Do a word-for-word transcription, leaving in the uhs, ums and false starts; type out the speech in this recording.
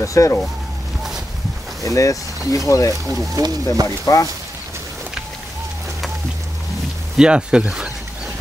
Tercero. Él es hijo de Urucún de Maripá. Ya se le fue.